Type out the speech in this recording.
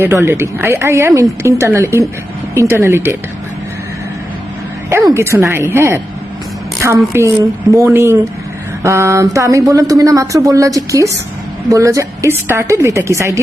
Already. I am internally dead. এমন কিছু নাই। হ্যাঁ, থাম্পিং, মোনিং। তো আমি বললাম, তুমি না মাত্র বললা যে কিস? বললো যে it started with a kiss. I.